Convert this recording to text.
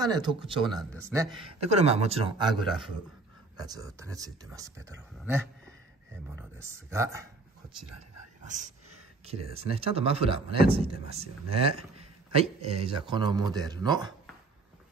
ね、特徴なんですね。で、これまあもちろんアグラフがずっとね、ついてます。ペトロフのね、ものですが、こちらになります。綺麗ですね。ちゃんとマフラーもね、ついてますよね。はい、じゃあこのモデルの